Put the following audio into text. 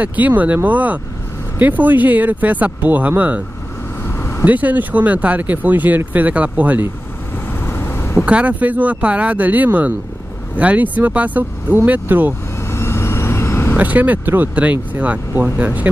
Aqui, mano, é mó. Quem foi o engenheiro que fez essa porra, mano? Deixa aí nos comentários quem foi o engenheiro que fez aquela porra ali. O cara fez uma parada ali, mano. Ali em cima passa o metrô. Acho que é metrô, trem, sei lá, que porra que é. Acho que é.